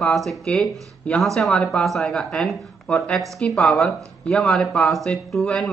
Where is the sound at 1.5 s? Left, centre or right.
Centre.